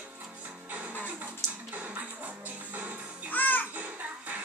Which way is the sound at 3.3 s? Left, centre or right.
Left.